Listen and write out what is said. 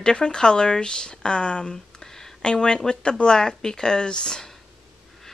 Different colors. I went with the black because